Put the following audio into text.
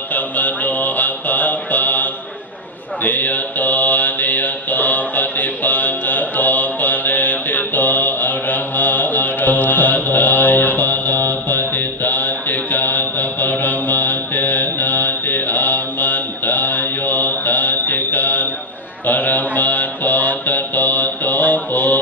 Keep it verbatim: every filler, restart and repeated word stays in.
ตมโนอภาปา นิยโตนิยโตปฏิปันนโตปเลติโตอรหะอรหะตายปลาปฏิสัจจิกาตปรมาเทนาติอามันตายโยตาจิกันปรมาโตตโตโตปุ